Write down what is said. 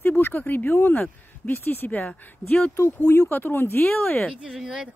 Ты будешь как ребенок вести себя, делать ту хуйню, которую он делает. Дети же говорят.